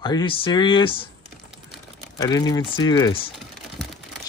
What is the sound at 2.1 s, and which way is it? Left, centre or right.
Speech, centre.